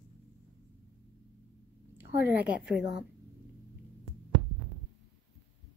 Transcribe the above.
How did I get through that?